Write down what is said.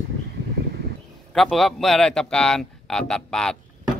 ครับผมครับเมื่อได้ทำการตัดปาด